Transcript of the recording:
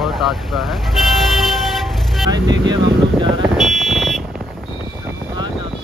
बहुत आ चुका है। देखिए अब हम लोग जा रहे हैं।